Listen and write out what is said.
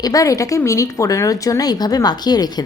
এবার এটাকে মিনিট 15-র জন্য এইভাবে মাখিয়ে রেখে।